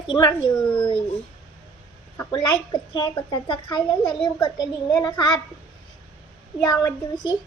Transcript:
กินมากเลย ฝากกดไลค์ กดแชร์ กด subscribe แล้วอย่าลืมกดกระดิ่งด้วยนะครับ ลองมาดูสิ